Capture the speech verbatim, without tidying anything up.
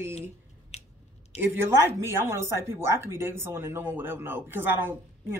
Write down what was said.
If you're like me, I'm one of those type of people, I could be dating someone and no one would ever know because I don't, you